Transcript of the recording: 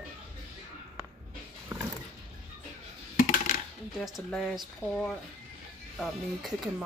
That's the last part of me cooking my.